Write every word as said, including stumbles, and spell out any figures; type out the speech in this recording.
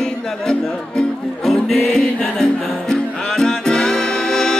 Na na na. Oh, na na na. Na na na.